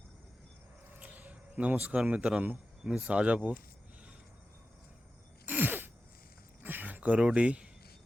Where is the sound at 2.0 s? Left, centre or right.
Centre.